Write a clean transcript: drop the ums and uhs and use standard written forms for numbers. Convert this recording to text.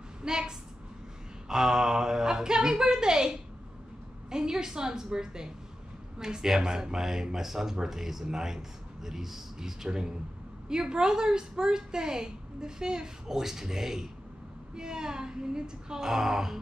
Next. Upcoming birthday. And your son's birthday. My Yeah, stepson. my son's birthday is the 9th. That he's turning. Your brother's birthday, the 5th. Oh, it's today. Yeah, you need to call him.